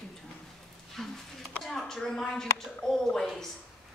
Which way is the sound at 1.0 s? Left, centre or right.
Centre.